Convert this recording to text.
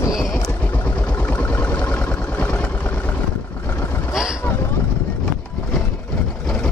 Yeah.